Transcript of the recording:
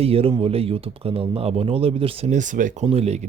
Yarım Voley YouTube kanalına abone olabilirsiniz ve konuyla ilgili